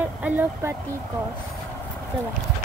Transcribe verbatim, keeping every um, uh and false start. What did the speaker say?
A los paticos. Se va.